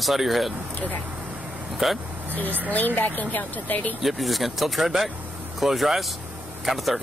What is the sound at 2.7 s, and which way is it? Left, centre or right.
Speech, left.